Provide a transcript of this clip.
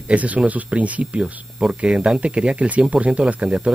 Ese es uno de sus principios, porque Dante quería que el 100% de las candidaturas